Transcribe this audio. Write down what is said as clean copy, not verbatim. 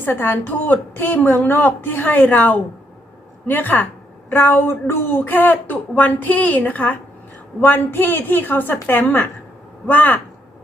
สถานทูตที่เมืองนอกที่ให้เรา เนี่ยค่ะ เราดูแค่วันที่นะคะ วันที่ที่เขาสแตมป์อะ ว่า